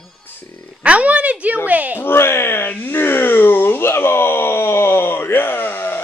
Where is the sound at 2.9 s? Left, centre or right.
Left.